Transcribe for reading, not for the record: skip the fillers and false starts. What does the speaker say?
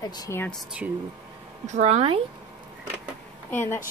A chance to dry, and that